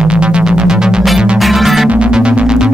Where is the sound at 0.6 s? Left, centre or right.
Right.